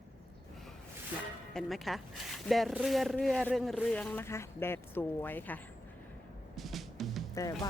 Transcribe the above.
เนี่ยเห็นไหมคะ แดดเรื่อเรื่อเรืองเรืองนะคะ แดดสวยค่ะ แต่ว่า